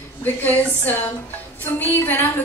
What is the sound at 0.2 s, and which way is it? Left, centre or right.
A woman's voice, left.